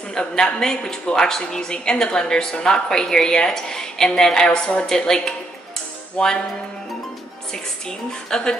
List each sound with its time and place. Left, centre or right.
0.1 s a woman's voice: centre
6.1 s music: centre
8.1 s a woman's voice: centre